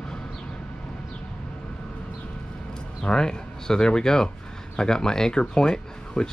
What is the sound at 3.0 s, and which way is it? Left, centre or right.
Speech, centre.